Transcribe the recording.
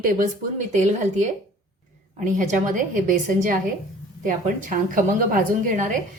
Tablespoon मी तेल घालतीये आणि ह्याच्यामध्ये हे बेसन जे आहे ते आपण छान खमंग भाजून घेणार आहे.